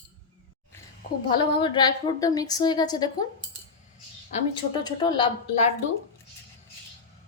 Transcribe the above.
খুব ভালোভাবে dry ফ্রুটটা mix হয়ে গেছে। দেখুন, আমি ছোট ছোট লাড্ডু।